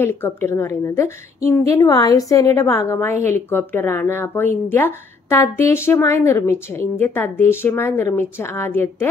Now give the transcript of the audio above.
Helicopter എന്ന് പറയുന്നത് Indian വായുസേനയുടെ ഭാഗമായ ഹെലികോപ്റ്ററാണ്. അപ്പോൾ ഇന്ത്യ തദ്ദേശീയമായി നിർമ്മിച്ച ആദ്യത്തെ